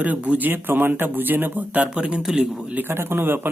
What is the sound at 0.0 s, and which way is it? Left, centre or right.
A man's voice, right.